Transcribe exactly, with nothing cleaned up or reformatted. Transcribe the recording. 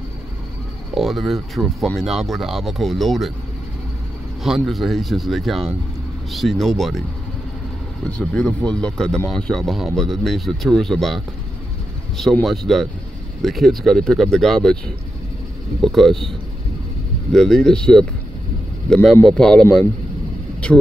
All the way through from Inagua to Abaco loaded. Hundreds of Haitians, they can't see nobody. It's a beautiful look at the Marsh Harbour Harbor. That means the tourists are back. So much that the kids got to pick up the garbage because the leadership, the member of parliament,